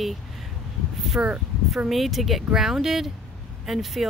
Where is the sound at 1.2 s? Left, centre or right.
Right.